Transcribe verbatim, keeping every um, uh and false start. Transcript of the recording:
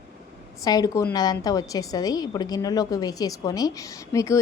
సైడ్కు ఉన్నదంతా వచ్చేస్తుంది. ఇప్పుడు గిన్నెలోకి వేసేసుకొని మీకు.